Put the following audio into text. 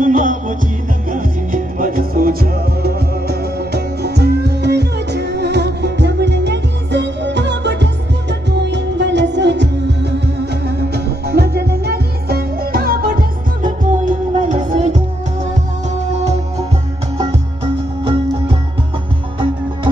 མ་པོ་ཅི་དང་གང་ཞིག་ཡིན་པ་ལ་སོ་ཆ།